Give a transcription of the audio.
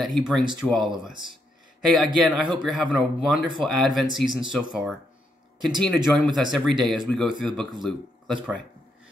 That he brings to all of us. Hey, again, I hope you're having a wonderful Advent season so far. Continue to join with us every day as we go through the book of Luke. Let's pray.